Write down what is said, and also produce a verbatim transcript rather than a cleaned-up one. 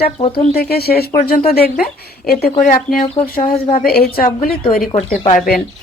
প্রথম থেকে শেষ পর্যন্ত দেখবেন, এতে করে আপনিও খুব সহজভাবে এই চপগুলি তৈরি করতে পারবেন।